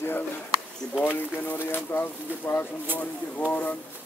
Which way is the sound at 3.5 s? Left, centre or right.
Left.